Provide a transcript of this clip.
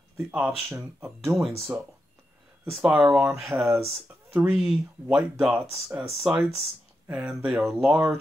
the option of doing so. This firearm has three white dots as sights, and they are large.